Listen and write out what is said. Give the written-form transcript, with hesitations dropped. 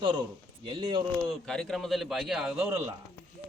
ಅವರು ಎಲ್ಲಿ ಅವರು ಕಾರ್ಯಕ್ರಮದಲ್ಲಿ ಭಾಗಿಯಾಗದವರಲ್ಲ.